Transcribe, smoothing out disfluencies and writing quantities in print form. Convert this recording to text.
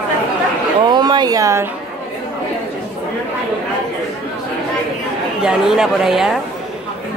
Oh my God. Yanina por allá.